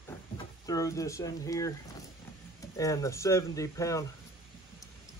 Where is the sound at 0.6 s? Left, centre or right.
Centre.